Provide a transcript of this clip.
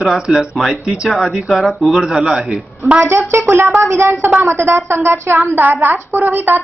असल्यास माहितीच्या अधिकारात उघड झालं आहे. भाजपचे कुलाबा विधानसभा मतदारसंघाचे आमदार राजपुरोहित.